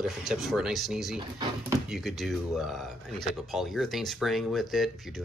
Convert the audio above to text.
Different tips for it, nice and easy. You could do any type of polyurethane spraying with it. If you're doing